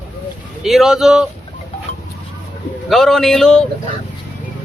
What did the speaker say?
ఈరోజు గౌరవనీయులు.